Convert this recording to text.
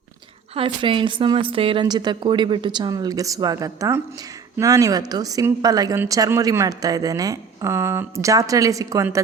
Hi friends, ನಮಸ್ತೆ. ರಂಜಿತಾ ಕೋಡಿಬೆಟ್ಟು ಚಾನಲ್ಗೆ ಸ್ವಾಗತ. ನಾನಿವತ್ತು ಸಿಂಪಲಾಗಿ ಒಂದು ಚರ್ಮುರಿ ಮಾಡ್ತಾ ಇದ್ದೇನೆ. ಜಾತ್ರೆಯಲ್ಲಿ ಸಿಕ್ಕುವಂಥ.